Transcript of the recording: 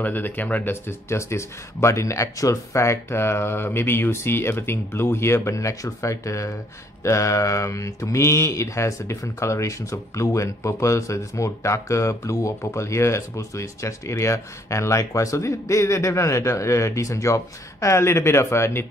Whether the camera does this justice, but in actual fact, maybe you see everything blue here, but in actual fact, to me it has a different colorations of blue and purple. So there's more darker blue or purple here as opposed to his chest area, and likewise. So they've done a decent job. A little bit of a